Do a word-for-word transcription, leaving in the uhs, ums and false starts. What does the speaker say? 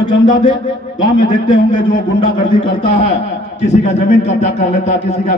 चंदा दे। गांव में देखते होंगे जो गुंडागर्दी करता है, किसी का जमीन कब्जा कर लेता है, किसी का।